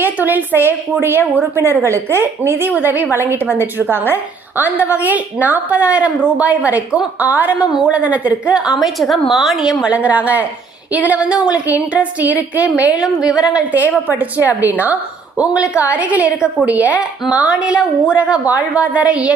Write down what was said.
தொழில் செய்யக்கூடிய உறுப்பினர்களுக்கு நிதி உதவி வழங்கிட்டு வந்துட்டு இருக்காங்க. அந்த வகையில் 40,000 ரூபாய் வரைக்கும் ஆரம்ப மூலதனத்திற்கு அமைச்சகம் மானியம் வழங்குறாங்க. இதுல வந்து உங்களுக்கு இன்ட்ரெஸ்ட் இருக்கு, மேலும் விவரங்கள் தேவைப்பட்டுச்சு அப்படின்னா உங்களுக்கு அருகில் இருக்கக்கூடிய மாநில ஊரக வாழ்வாதார